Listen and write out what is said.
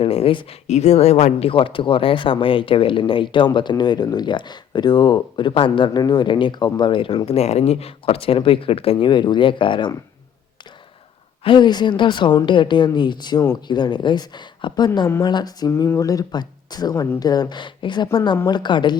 Guys, ഇത് വണ്ടി കുറേ സമയമായിട്ടേ വരില്ല. നൈറ്റ് ആകുമ്പോൾ തന്നെ വരുമൊന്നുമില്ല. ഒരു 12 മണി 1 മണിയൊക്കെ ആകുമ്പോൾ വരും. നമുക്ക് നേരെ ഇനി കുറച്ച് നേരം പോയി കിടക്കാം, ഇനി വരൂലേ കാരണം. അയ്യോ ഗൈസ്, എന്താ സൗണ്ട് കേട്ട് ഞാൻ നീച്ച് നോക്കിയതാണ് ഗൈസ്. അപ്പം നമ്മളെ സ്വിമ്മിങ് പൂളിൽ ഒരു പച്ച വണ്ടി ഗൈസ്. അപ്പം നമ്മൾ കടലിൽ.